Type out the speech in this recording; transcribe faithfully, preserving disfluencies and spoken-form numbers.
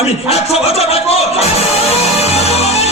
আমি একশো বছর বাঁচবো।